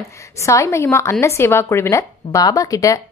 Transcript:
சாய் மகிமா அன்ன சேவா குழுவினர் பாபா கிட்ட.